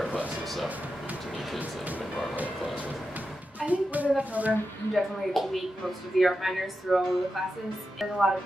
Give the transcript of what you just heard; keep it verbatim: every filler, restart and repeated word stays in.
Classes, so you get to meet kids that you wouldn't normally have class with. I think within the program, you definitely meet most of the art minors through all of the classes. There's a lot of